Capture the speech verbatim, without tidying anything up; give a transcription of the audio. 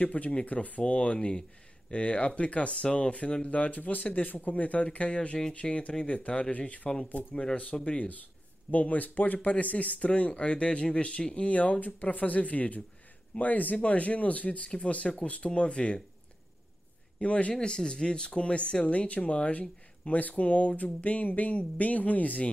Tipo de microfone, é, aplicação, finalidade, você deixa um comentário que aí a gente entra em detalhe, a gente fala um pouco melhor sobre isso. Bom, mas pode parecer estranho a ideia de investir em áudio para fazer vídeo, mas imagina os vídeos que você costuma ver. Imagina esses vídeos com uma excelente imagem, mas com um áudio bem, bem, bem ruinzinho.